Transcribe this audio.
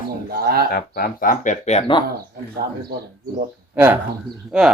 นั่นล่ะ ครับ 3388 เนาะ เออ 33 เห็นบ่ล่ะ อยู่รถ เออ เอ